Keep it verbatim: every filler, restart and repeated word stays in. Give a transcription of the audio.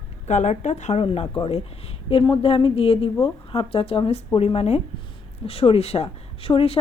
কালারটা ধারণ না করে। এর মধ্যে আমি দিয়ে দিব হাফ চা চামচ পরিমাণে সরিষা। সরিষা।